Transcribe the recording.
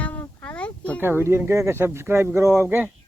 તો કે વિડીયો કે સબસ્ક્રાઇબ કરો કે.